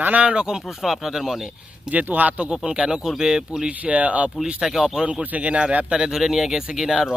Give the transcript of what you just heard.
নানান রকম প্রশ্ন আপনাদের মনে যে তুহা আত্মগোপন কেন করবে, পুলিশ তাকে অপহরণ করছে কিনা, র্যাব তারে ধরে নিয়ে গেছে কিনা,